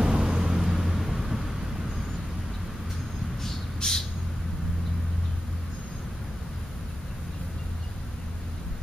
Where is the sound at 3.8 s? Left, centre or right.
Centre.